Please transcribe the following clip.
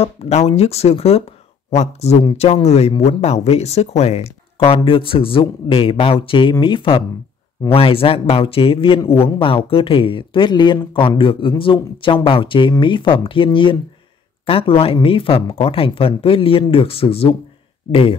Đau nhức xương khớp hoặc dùng cho người muốn bảo vệ sức khỏe. Còn được sử dụng để bào chế mỹ phẩm. Ngoài dạng bào chế viên uống vào cơ thể, tuyết liên còn được ứng dụng trong bào chế mỹ phẩm thiên nhiên. Các loại mỹ phẩm có thành phần tuyết liên được sử dụng để.